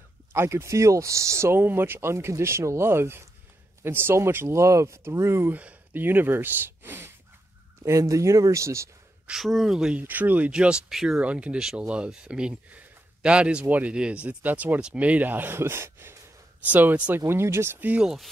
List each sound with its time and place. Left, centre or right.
0.3 s speech: right
5.5 s speech: centre
7.8 s speech: right
9.3 s speech: centre
10.0 s speech: right
16.6 s speech: centre
17.3 s speech: right
18.0 s speech: centre